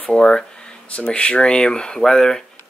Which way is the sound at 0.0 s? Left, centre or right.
Centre.